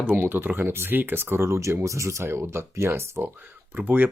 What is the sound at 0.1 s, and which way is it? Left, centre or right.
Speech, right.